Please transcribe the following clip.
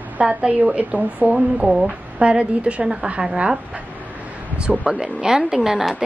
Tatayo itong phone ko para dito siya nakaharap. So, pag ganyan, tingnan natin.